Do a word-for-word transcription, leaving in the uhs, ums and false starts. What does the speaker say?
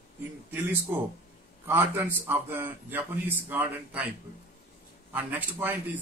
In telescope curtains of the Japanese garden type. And next point is.